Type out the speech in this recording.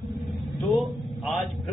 तो आज फिर।